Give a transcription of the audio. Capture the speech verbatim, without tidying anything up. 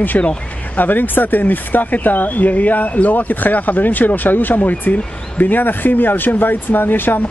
שלו. אבל אם קצת נפתח את היריעה, לא רק את חיי החברים שלו שהיו שם הוא הציל, בעניין הכימיה על שם ויצמן יש שם.